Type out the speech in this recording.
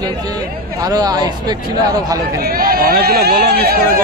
আরো এক্সপেক্ট ছিল আরো ভালো খেলবে। অনেকগুলো গোলও মিস করেছে।